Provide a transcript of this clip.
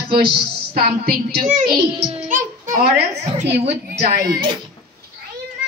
For something to eat, or else he would die.